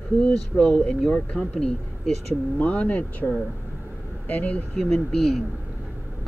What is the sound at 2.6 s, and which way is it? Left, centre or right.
Speech, left.